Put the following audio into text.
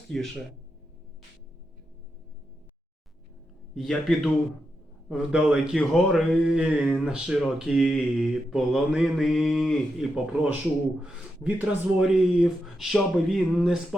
Частіше. Я піду в далекі гори, на широкі полонини і попрошу вітра з ворів, щоби він не спав.